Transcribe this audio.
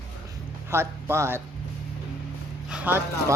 Hot pot. Hot pot.